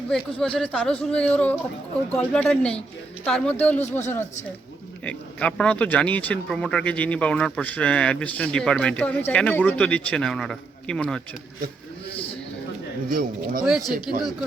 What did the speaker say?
21 বছরে তারও শুরু হয়ে ওর গল ব্লাডার নেই, তার মধ্যেও লুজ মোশন হচ্ছে। আপনারা তো জানিয়েছেন প্রমোটারকে যিনি বা ওনার অ্যাডমিনিস্ট্রেশন ডিপার্টমেন্টে, তো আমি জানি না। কেন গুরুত্ব দিচ্ছে না ওনারা, কি মনে হচ্ছে? যে ওনার হয়েছে কিন্তু।